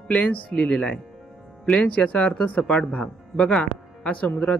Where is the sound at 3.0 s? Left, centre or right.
Centre.